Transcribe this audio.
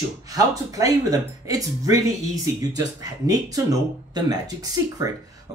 How to play with them? It's really easy. You just need to know the magic secret.